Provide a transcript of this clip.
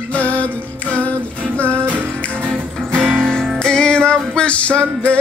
Love it, love it, love it. And I wish I never.